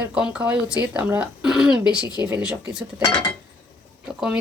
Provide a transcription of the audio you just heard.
কম খাওয়াই উচিত, আমরা বেশি খেয়ে ফেলি সব কিছুতে, তাই তো কমই।